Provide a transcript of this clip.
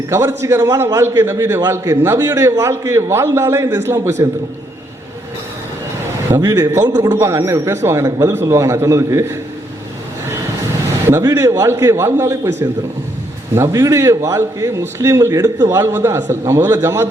கவர்ச்சிகரமான வாழ்க்கை நபியுடைய வாழ்க்கை. நபியுடைய வாழ்க்கையை வாழ்ந்தாலே இந்த இஸ்லாம் போய் சேர்ந்துடும். நபியுடைய கவுண்டர் கொடுப்பாங்க, அண்ணன் பேசுவாங்க, எனக்கு பதில் சொல்லுவாங்க நான் சொன்னதுக்கு. நபியுடைய வாழ்க்கையை வாழ்ந்தாலே போய் சேர்ந்துடும். நபியுடைய வாழ்க்கையை முஸ்லீம்கள் எடுத்து வாழ்வதுதான் அசல். நான் முதல்ல ஜமாத்.